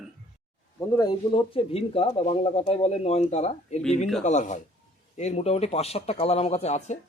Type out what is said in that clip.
বন্ধুরা, এইগুলো হচ্ছে ভিনকা বা বাংলা কথায় বলে নয়নতারা। এর বিভিন্ন কালার হয়। এর মোটামুটি 5-7টা কালার আমার কাছে আছে।